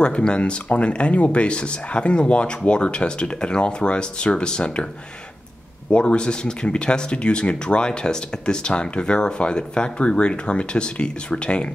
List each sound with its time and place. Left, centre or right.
0.0 s speech: left
5.9 s speech: left